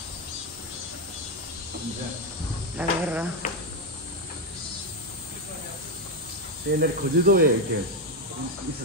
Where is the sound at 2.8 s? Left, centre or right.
Centre.